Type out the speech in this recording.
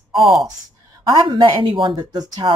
arse. I haven't met anyone that does tarot.